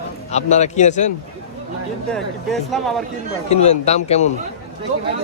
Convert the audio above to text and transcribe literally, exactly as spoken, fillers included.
আপনারা কিনেছেন? কিনতে বেচলাম, আবার কিনবো। কিনবেন। দাম কেমন?